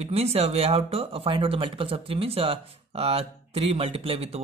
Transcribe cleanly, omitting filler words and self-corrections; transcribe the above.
It means we have to find out the multiples of 3 means 3 multiply with